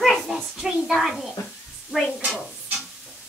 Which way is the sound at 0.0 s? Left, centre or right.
Centre.